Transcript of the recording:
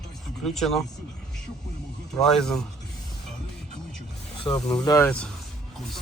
Включено. Ryzen. Все обновляється.